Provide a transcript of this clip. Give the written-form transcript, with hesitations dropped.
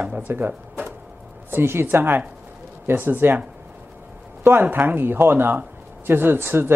的这个情绪障碍也是这样，断糖以后呢，就是吃这。